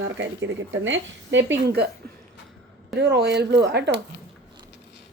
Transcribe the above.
ആർക്കായിരിക്കും ഇത് കിട്ടുന്നത്. ദേ പിങ്ക്, ഒരു റോയൽ ബ്ലൂ ആട്ടോ.